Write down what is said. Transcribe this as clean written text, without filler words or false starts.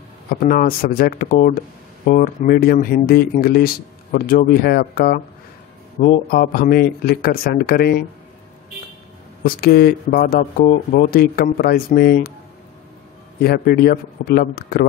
अपना subject code और medium Hindi, English और जो भी है आपका, वो आप हमें लिखकर सेंड करें। उसके बाद आपको बहुत ही कम प्राइस में यह PDF उपलब्ध करवा।